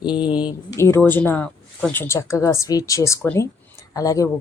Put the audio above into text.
ఈ రోజున కొంచెం చక్కగా స్వీట్ చేసుకొని అలాగే.